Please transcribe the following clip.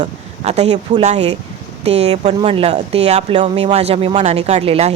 आता हे फुल आहे ते पण म्हणलं ते आपलं मी माझ्या मी मनाने काढलेलं आहे.